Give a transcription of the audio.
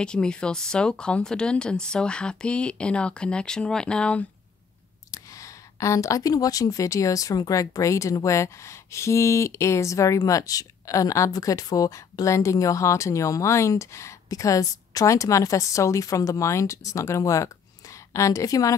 Making me feel so confident and so happy in our connection right now. And I've been watching videos from Gregg Braden where he is very much an advocate for blending your heart and your mind, because trying to manifest solely from the mind, it's not going to work. And if you manifest